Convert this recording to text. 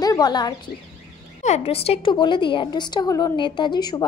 বলা আর কি। অ্যাড্রেসটা একটু বলে দিই। অ্যাড্রেসটা হলো নেতাজি সুভাষ।